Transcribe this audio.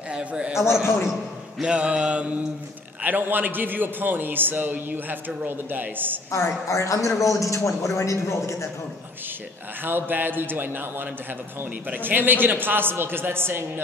Ever, ever, I want a pony. No, I don't want to give you a pony, so you have to roll the dice. All right, I'm going to roll a d20. What do I need to roll to get that pony? Oh, shit. How badly do I not want him to have a pony? But I can't make it impossible because that's saying no.